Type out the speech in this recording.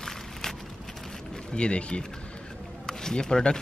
ये देखिए, ये प्रोडक्ट।